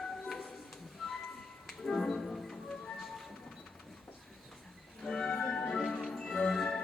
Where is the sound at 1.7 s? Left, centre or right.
Centre.